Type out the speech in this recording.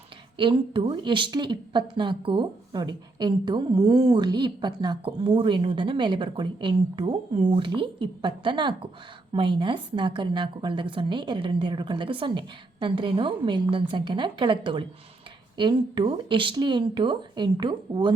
8 ಎಷ್ಟಲಿ 24? ನೋಡಿ, 8 ಮೂರ್ಲಿ 24. 3 ಎನ್ನುವುದನ್ನು ಮೇಲೆ ಬರ್ಕೊಳ್ಳಿ. 8 ಮೂರ್ಲಿ 24 ಮೈನಸ್ ನಾಲ್ಕರಿಂದ ನಾಲ್ಕು ಕಳೆದಾಗ 0, ಎರಡರಿಂದ ಎರಡು ಕಳೆದಾಗ 0. ನಂತರ ಏನು? ಮೇಲಿಂದೊಂದು ಸಂಖ್ಯೆನ ಕೆಳಗೆ ತಗೊಳ್ಳಿ. 8 ಎಷ್ಟಲಿ 8? 8.